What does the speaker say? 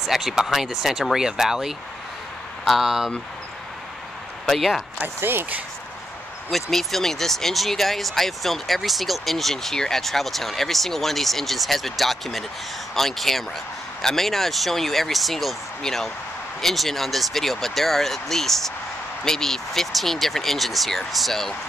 It's actually behind the Santa Maria Valley. But yeah, I think with me filming this engine, you guys, I have filmed every single engine here at Traveltown. Every single one of these engines has been documented on camera. I may not have shown you every single, you know, engine on this video, but there are at least maybe 15 different engines here, so.